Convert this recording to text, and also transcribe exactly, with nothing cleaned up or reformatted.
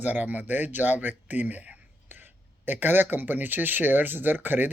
बाजारामध्ये ज्या व्यक्तीने एखाद्या कंपनीचे शेअर्स जर खरेदी.